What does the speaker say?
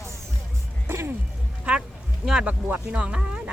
ผักยอดบักบวบพี่น้องนะ